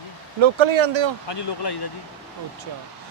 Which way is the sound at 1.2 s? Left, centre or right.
Left.